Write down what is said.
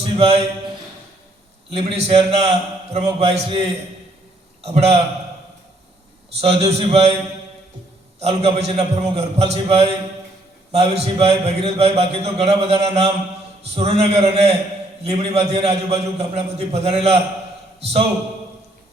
ભાઈ, લીંબડી શહેરના પ્રમુખ ભાઈ શ્રી આપણા સહદેવસિંહભાઈ, તાલુકા પંચાયતના પ્રમુખ હરપાલસિંહભાઈ, મહાવીરસિંહભાઈ, ભગીરથભાઈ, બાકી તો ઘણા બધાના નામ સુરેન્દ્રનગર અને લીંબડીમાંથી અને આજુબાજુ ગામડામાંથી પધારેલા સૌ.